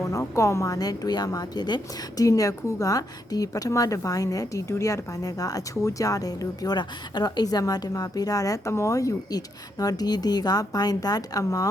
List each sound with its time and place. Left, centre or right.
0.0 s speech: left
2.2 s speech: left